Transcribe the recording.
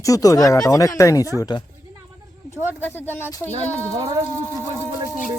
নিচু তো জায়গাটা, অনেকটাই নিচু এটা। ঝোট গাছের দানা ছড়িয়ে।